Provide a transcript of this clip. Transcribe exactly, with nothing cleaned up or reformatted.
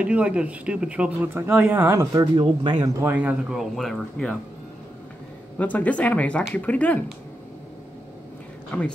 Do like those stupid tropes where it's like, oh yeah, I'm a thirty-year-old man playing as a girl, whatever, yeah. But it's like, this anime is actually pretty good. I mean,